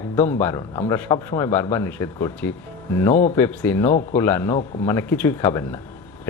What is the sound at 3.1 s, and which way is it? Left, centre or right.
Speech, left.